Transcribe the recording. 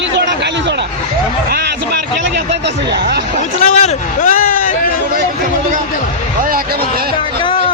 सोडा, खाली सोडा. हा, असं बारक्याला घेताय तसं घ्या. उचला वर. काका.